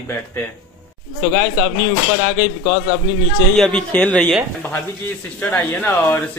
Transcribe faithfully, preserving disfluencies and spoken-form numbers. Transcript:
बैठते हैं। So guys, Avani ऊपर आ गई because Avani नीचे ही अभी खेल रही है। भाभी की सिस्टर आई है ना और।